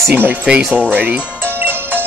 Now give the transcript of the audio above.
See my face already.